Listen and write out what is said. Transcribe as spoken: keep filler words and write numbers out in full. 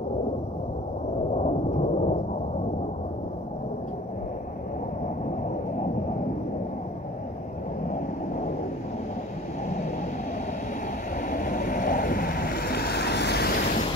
(no speech)